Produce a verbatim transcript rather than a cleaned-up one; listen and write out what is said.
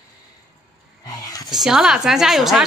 哎呀，行了，咱家有啥？